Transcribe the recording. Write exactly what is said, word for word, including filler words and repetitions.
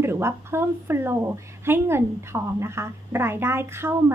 หรือว่าเพิ่ม flow ให้เงินทองนะคะ รายได้เข้ามา